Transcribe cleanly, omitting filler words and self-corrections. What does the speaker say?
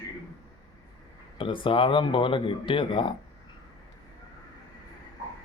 പ്രസാദം പോലെ കിട്ടിയതാ.